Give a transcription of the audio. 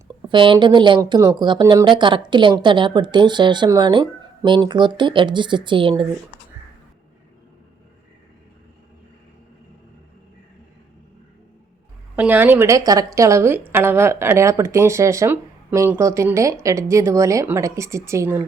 Pant ഒന്ന് length നോക്കുക. അപ്പം നമ്മുടെ കറക്റ്റ് ലെങ്ത്ത് അടയാളപ്പെടുത്തിയതിന് ശേഷമാണ് main cloth edge stitch ചെയ്യേണ്ടത്. അപ്പം ഞാനിവിടെ കറക്റ്റ് അളവ് അടയാളപ്പെടുത്തിയതിന് ശേഷം മെയിൻ ക്ലോത്തിന്റെ എഡ്ജ് ഇതുപോലെ മടക്കി സ്റ്റിച്ച് ചെയ്യുന്നുണ്ട്.